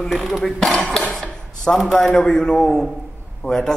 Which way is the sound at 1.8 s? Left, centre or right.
Centre.